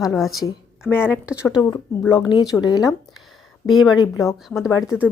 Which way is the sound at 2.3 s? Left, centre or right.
Left.